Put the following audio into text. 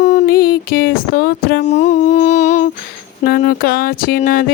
నీకే స్తోత్రము. నన్ను కాచిన.